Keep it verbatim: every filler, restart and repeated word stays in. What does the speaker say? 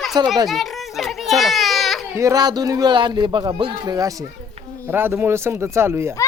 चला दाजी, चला. हे राधून वेळ आणली बघा, बघितलं का? असे राधूमुळे समजा चालू या.